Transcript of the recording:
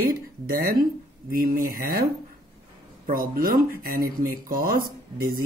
Then we may have problem and it may cause disease.